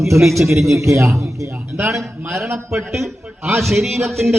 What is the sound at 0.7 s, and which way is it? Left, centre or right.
Speech, right.